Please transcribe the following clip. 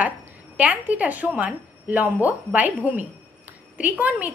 Tan theta সমান লম্ব by ভূমি। ত্রিকোণমিতি।